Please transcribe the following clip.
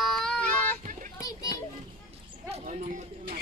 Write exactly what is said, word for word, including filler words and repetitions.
Ting ting.